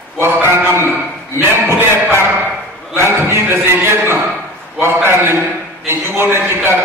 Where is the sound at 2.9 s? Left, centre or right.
Right.